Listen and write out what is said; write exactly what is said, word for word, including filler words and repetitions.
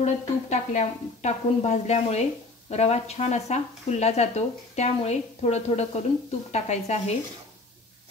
थोडं तूप टाकल्या टाकून भाजल्यामुळे रवा छान असा फुलला जातो, त्यामुळे थोडं थोडं करून तूप टाकायचं आहे.